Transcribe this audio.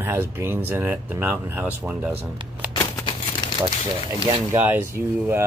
Has beans in it. The Mountain House one doesn't. But again, guys, you